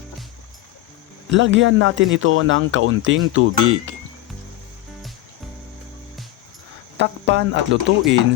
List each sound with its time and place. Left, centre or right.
1.3 s speech: right
6.9 s speech: right